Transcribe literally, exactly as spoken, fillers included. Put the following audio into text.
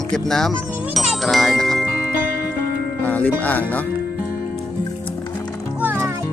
เก็บน้ำหนองกรายนะครับ อ่าริมอ่างเนาะ